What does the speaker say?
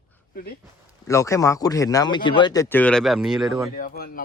ดูดิ เราแค่มาขุดเห็นนะ ไม่คิดว่าจะเจออะไรแบบนี้เลยทุกคน เดี๋ยวเพื่อน